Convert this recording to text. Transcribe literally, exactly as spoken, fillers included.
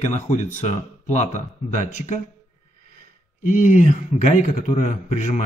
Находится плата датчика и гайка, которая прижимает.